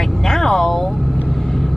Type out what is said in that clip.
Right now,